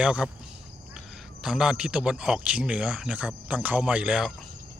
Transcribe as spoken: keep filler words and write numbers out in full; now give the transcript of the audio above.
แล้วครับ ทางด้านทิศตะวันออกเฉียงเหนือนะครับ ตั้งเขามาอีกแล้ว